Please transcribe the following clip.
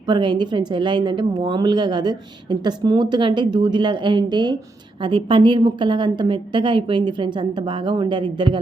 సూపర్గా అయింది ఫ్రెండ్స్. ఎలా అయిందంటే మామూలుగా కాదు, ఎంత స్మూత్గా అంటే దూదిలాగా, అంటే అది పన్నీర్ ముక్కలాగా అంత మెత్తగా అయిపోయింది ఫ్రెండ్స్. అంత బాగా వండారు ఇద్దరు.